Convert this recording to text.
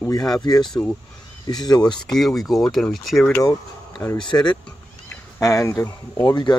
We have here, so this is our scale. We go out and we tear it out and we set it, and all we got.